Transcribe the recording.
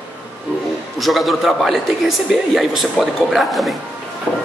O jogador trabalha, ele tem que receber, e aí você pode cobrar também.